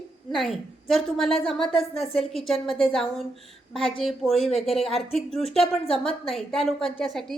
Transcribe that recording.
नाही. जर तुम्हाला जमतच नसेल किचनमध्ये जाऊन भाजी पोळी वगैरे, आर्थिकदृष्ट्या पण जमत नाही, त्या लोकांच्यासाठी.